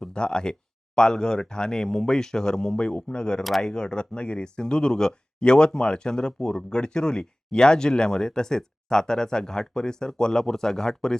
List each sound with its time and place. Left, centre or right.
0.0 s speech: centre